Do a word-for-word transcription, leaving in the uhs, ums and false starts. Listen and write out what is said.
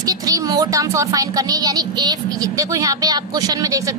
इसकी three more terms और find करनी है, यानी ए, देखो यहाँ पे आप क्वेश्चन में देख सकते।